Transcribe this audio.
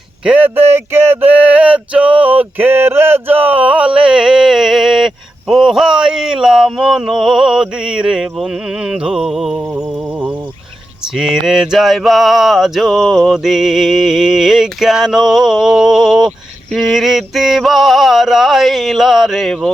কেঁদে কেঁদে চোখের জলে পোহাইলাম নদীরে বন্ধু, ছিঁড়ে যাইবা যদি কেন পিরিতি বাড়াইলা রে।